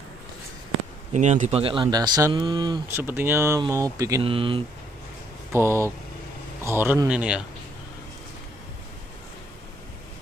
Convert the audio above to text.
Ini yang dipakai landasan sepertinya mau bikin box horn ini ya.